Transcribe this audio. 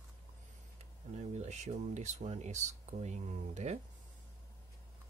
And I will assume this one is going there.